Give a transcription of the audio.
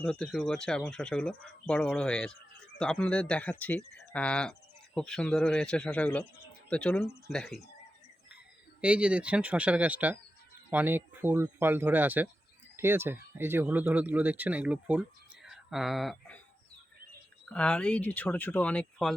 ধরতে শুরু করছে এবং শশাগুলো বড় বড় হয়ে গেছে। তো আপনাদের দেখাচ্ছি, খুব সুন্দর হয়েছে শশাগুলো। তো চলুন দেখি। এই যে দেখছেন শশার গাছটা অনেক ফুল ফল ধরে আছে, ঠিক আছে। এই যে হলুদ হলুদগুলো দেখছেন, এগুলো ফুল। আর এই যে ছোট ছোট অনেক ফল।